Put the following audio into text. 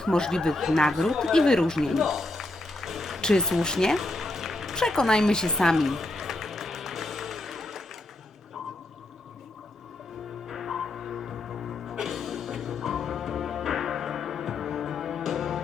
Możliwych nagród i wyróżnień. Czy słusznie? Przekonajmy się sami.